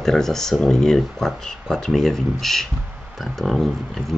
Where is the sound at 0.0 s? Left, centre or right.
Centre.